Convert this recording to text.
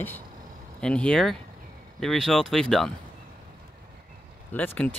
And here the result we've done. Let's continue.